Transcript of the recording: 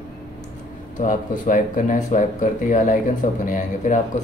तो आपको स्वाइप करना है, स्वाइप करते ही वाला आइकन ओपन हो जाएंगे। फिर आपको।